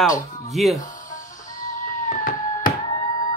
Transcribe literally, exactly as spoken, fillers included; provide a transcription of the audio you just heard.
Out. Yeah.